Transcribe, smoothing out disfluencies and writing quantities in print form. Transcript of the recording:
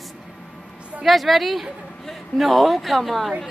You guys ready? No, come on.